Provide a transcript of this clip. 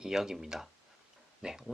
2억입니다. 네,